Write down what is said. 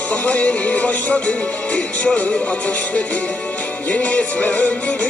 Daha yeni başladı, bir çağı ateşledi. Yeni yetme ömrümü.